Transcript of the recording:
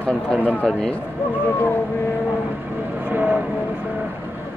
En train d'empanner.